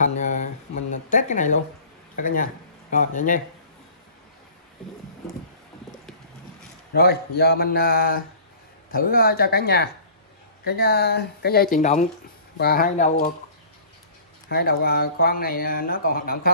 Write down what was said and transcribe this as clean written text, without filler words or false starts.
Mình test cái này luôn cho cả nhà. Rồi vậy nha. Rồi giờ mình thử cho cả nhà cái dây truyền động và hai đầu khoan này nó còn hoạt động không.